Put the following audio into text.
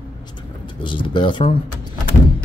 This is the bathroom.